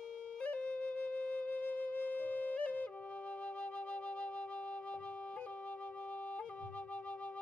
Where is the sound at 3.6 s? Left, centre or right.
Left.